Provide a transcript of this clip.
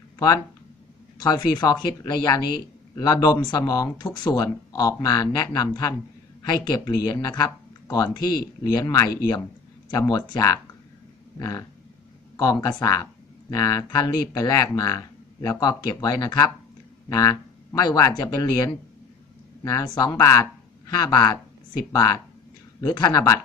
เพราะ Toy Free for Kids ระยะนี้ระดมสมองทุกส่วนออกมาแนะนำท่านให้เก็บเหรียญนะครับ ก่อนที่เหรียญใหม่เอี่ยมจะหมดจาก นะ กองกระสาบนะท่านรีบไปแลกมาแล้วก็เก็บไว้นะครับนะไม่ว่าจะเป็นเหรียญ นะ2 บาท 5 บาท 10 บาท หรือธนบัตร